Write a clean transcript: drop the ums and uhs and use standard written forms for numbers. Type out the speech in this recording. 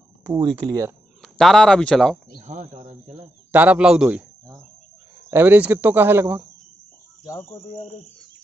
पूरी क्लियर। टारा आरा भी चलाओ। हाँ, टारा भी चला। टारा प्लाऊ दो ही। हाँ। एवरेज कितनों का है लगभग? जाओ को तो एवरेज।